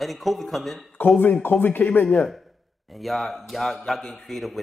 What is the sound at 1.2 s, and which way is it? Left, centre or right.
Speech, left.